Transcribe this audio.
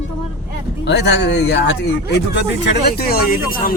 তোমার একদিন ওই থাক, এই দুটো দিন ছেড়ে দে তুই, ওই দিন সামলে।